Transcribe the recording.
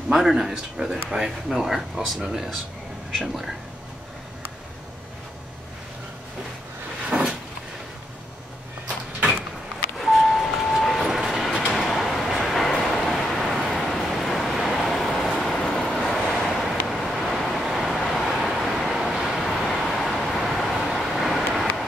Modernized, rather, by Millar, also known as Schindler.